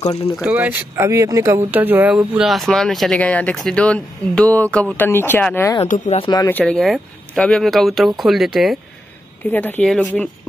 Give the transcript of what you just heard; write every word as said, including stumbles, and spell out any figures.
Continue करता हूँ। तो गाइस अभी अपने कबूतर जो है वो पूरा आसमान में चले गए हैं। यहाँ देख सकते दो दो कबूतर नीचे आ रहे हैं और दो पूरा आसमान में चले गए हैं। तो अभी अपने कबूतर को खोल देते हैं, ठीक है, ताकि ये लोग भी।